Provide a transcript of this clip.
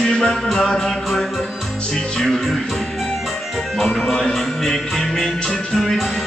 မလာပြီခွဲစီကျူလူရဲ့မောင်နှမရင်နေခင်မင်းချစ်သူ။